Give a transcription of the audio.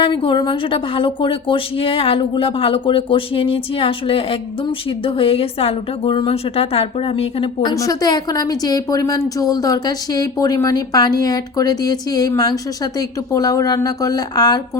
আমি গরুর মাংসটা ভালো করে কষিয়ে, আলুগুলা ভালো করে কষিয়ে নিয়েছি। আসলে একদম সিদ্ধ হয়ে গেছে আলুটা, গরুর মাংসটা। তারপরে আমি এখানে মাংসতে এখন আমি যে পরিমাণ ঝোল দরকার সেই পরিমাণই পানি অ্যাড করে দিয়েছি। এই মাংসের সাথে একটু পোলাও রান্না করলে আর